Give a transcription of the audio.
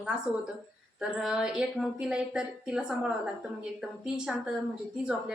असं होतं. तर एक मग तिला एक तर तिला सांभाळावं लागतं, मग एक तर मग ती शांत म्हणजे ती झोपल्या.